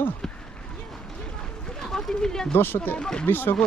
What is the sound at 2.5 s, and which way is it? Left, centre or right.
Speech, left.